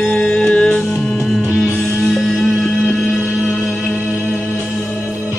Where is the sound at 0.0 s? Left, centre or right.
Centre.